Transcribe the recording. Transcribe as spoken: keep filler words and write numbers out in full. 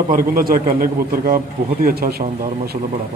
परकुंदा check कर लें कबूतर का, बहुत ही अच्छा शानदार माशाल्लाह बड़ा।